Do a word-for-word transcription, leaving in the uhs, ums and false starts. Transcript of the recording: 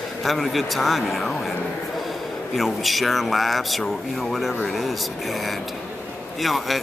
Having a good time, you know, and, you know, sharing laughs or, you know, whatever it is. And, you know,